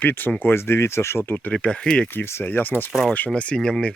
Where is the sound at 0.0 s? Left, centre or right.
Left.